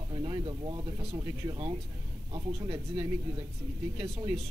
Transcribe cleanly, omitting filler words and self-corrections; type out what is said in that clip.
Un an et de voir de façon récurrente, en fonction de la dynamique des activités, quels sont les